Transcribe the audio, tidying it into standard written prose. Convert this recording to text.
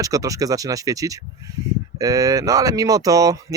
Troszkę zaczyna świecić. No ale mimo to nie.